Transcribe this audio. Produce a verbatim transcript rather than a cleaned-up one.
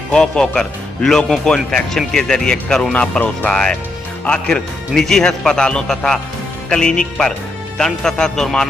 खौफ होकर लोगों को इन्फेक्शन के जरिए कोरोना परोस रहा है। आखिर निजी अस्पतालों तथा क्लिनिक पर दंड तथा जुर्माना।